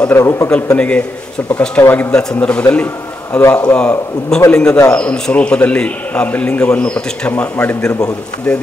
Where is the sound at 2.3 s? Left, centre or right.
Left.